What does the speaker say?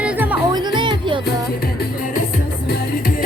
Ama oyununa yapıyordu.